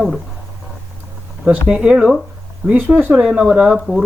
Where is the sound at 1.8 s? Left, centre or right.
Centre.